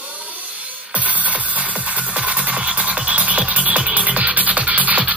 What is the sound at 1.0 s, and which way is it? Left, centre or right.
Music, right.